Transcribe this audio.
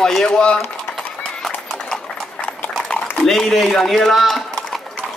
Yegua, Leire y Daniela.